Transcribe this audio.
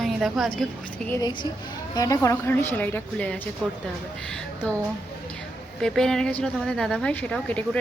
দেখো আজকে পড়তে গিয়ে দেখছি এটা কোনো কারণে সেলাইটা খুলে গেছে, করতে হবে। তো পেঁপে এনে রেখেছিলো তোমাদের দাদাভাই, সেটাও কেটে কুটে।